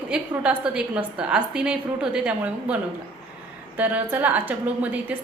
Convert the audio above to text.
एक फ्रूट असतं, एक नसतं. आज तीनही फ्रूट होते, त्यामुळे मग बनवलं. तर चला, आजच्या ब्लॉगमध्ये इथेच.